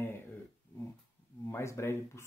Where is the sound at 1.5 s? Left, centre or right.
Left.